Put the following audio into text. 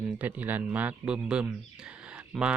เพชรหิรัญมาร์คบึมบึม มา